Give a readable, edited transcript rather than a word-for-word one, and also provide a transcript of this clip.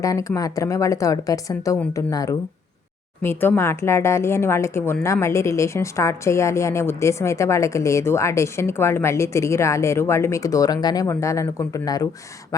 మాత్రమే వాళ్ళు థర్డ్ పర్సన్తో ఉంటున్నారు. మీతో మాట్లాడాలి అని వాళ్ళకి ఉన్నా మళ్ళీ రిలేషన్ స్టార్ట్ చేయాలి అనే ఉద్దేశం అయితే వాళ్ళకి లేదు. ఆ డెసిషన్కి వాళ్ళు మళ్ళీ తిరిగి రాలేరు. వాళ్ళు మీకు దూరంగానే ఉండాలనుకుంటున్నారు.